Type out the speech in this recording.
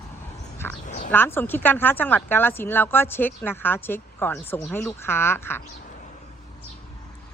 ค่ะร้านสมคิดการค้าจังหวัดกาฬสินธุ์เราก็เช็คนะคะ เช็คก่อนส่งให้ลูกค้าค่ะ